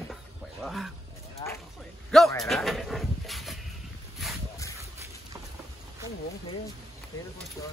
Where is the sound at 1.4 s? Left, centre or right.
Centre.